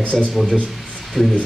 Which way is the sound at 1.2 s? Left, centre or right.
Centre.